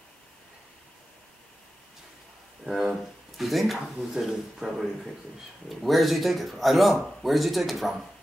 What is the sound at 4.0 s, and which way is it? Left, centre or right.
A man's voice, centre.